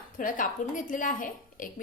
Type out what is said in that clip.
थोडा कापून घेतलेला आहे. एक.